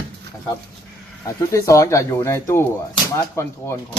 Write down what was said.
นะครับ ชุดที่ 2 จะอยู่ในตู้ Smart Control ของ